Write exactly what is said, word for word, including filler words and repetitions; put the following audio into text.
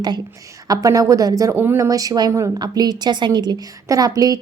आहे. आपण अगोदर जर ओम नमः शिवाय म्हणून आपली इच्छा सांगितली तर आपली.